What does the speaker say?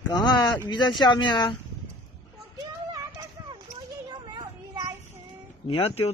赶快，鱼在下面啊！我丢了，但是很多叶又没有鱼来吃。你要丢。